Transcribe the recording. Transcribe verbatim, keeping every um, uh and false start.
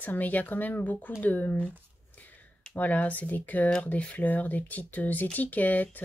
Mais il y a quand même beaucoup de... Voilà, c'est des cœurs, des fleurs, des petites étiquettes.